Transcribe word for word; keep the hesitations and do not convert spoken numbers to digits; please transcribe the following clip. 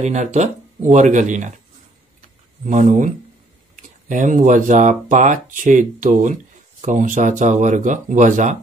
लिहिणार तर वर्ग लिहिणार. म्हणून एम वजा पाच छेद दोन कंसाचा वर्ग वजा.